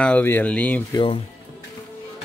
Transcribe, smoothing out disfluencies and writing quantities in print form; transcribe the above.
Bien limpio.